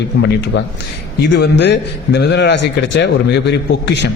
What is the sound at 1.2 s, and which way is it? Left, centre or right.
A man's voice, left.